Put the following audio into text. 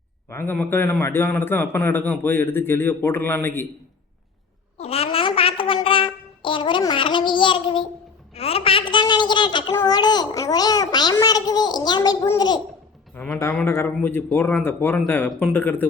வாங்க மக்களே, நம்ம அடி வாங்கின இடத்துல வெப்பன் கிடக்கும், போய் எடுத்து தெளிவாக போட்டுடலாம் இன்னைக்கு. எதா இருந்தாலும் பார்த்து பண்றா. எனக்கு ஒரே மரண பீதியா இருக்குது. அவரை பார்த்துட்டான்னு நினைக்கிறேன். டக்குன்னு ஓடு, எனக்கு ஒரே பயமா இருக்குது. எங்கேயாவது போய் பூந்துரு. ஆமாண்டா ஆமாண்டா, கரப்பம்பூச்சி போடுறான் அந்த போறேன்டா வெப்பன் இருக்க இடத்துக்கு.